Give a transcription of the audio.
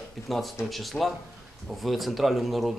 15 числа в Центральному